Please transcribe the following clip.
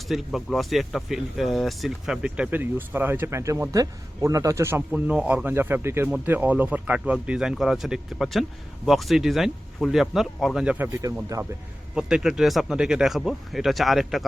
Silk বা glossy একটা silk fabric টাইপের ইউজ করা হয়েছে প্যান্টের মধ্যে। ওড়নাটা হচ্ছে সম্পূর্ণ অর্গানজা ফ্যাব্রিকের মধ্যে all over cutwork design করা আছে, দেখতে পাচ্ছেন। বক্সি ডিজাইন, ফুললি আপনার অর্গানজা ফ্যাব্রিকের মধ্যে হবে। প্রত্যেকটা ড্রেস আপনাদেরকে দেখাবো। এটা হচ্ছে আরেকটা।